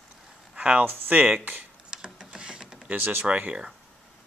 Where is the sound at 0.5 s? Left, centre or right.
Right.